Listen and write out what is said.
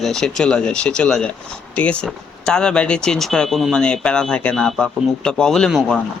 যায়, সে চলে যায়, সে চলে যায়, ঠিক আছে। তারা ব্যাটারি চেঞ্জ করার কোনো মানে প্যারা থাকে না বা কোনো একটা প্রবলেমও করে না।